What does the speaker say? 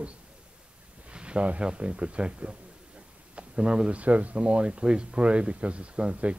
God helping protect it. Remember the service in the morning. Please pray, because it's going to take